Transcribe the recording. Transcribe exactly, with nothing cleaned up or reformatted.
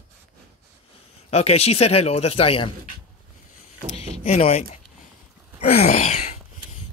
Okay, she said hello. That's Diane. Anyway.